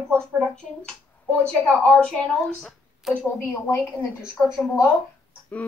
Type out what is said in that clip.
Plus Productions, or check out our channels, which will be a link in the description below.